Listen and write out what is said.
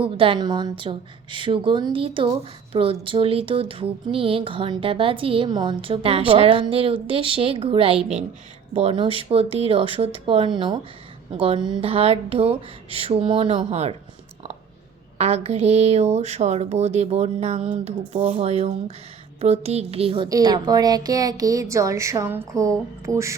ধূপদান মন্ত্র। সুগন্ধিত প্রজ্বলিত ধূপ নিয়ে ঘণ্টা বাজিয়ে মন্ত্র নাসারন্ধ্রের উদ্দেশ্যে ঘুরাইবেন। বনস্পতি রসোৎপন্ন গন্ধাঢ্য সুমনোহর আঘ্রেয় সর্বদেবনাং ধূপহয়ং প্রতিগৃহতাম। এরপর একে একে জলশঙ্খ, পুষ্প।